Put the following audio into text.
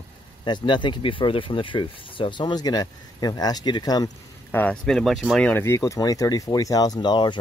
That's nothing could be further from the truth. So if someone's gonna, ask you to come spend a bunch of money on a vehicle, $20,000, $30,000, $40,000 or